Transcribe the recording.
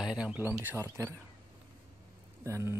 Air yang belum disortir dan.